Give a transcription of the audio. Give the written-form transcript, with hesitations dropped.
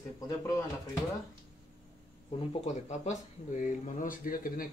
Pondré a prueba la freidora con un poco de papas. El manual nos indica que tiene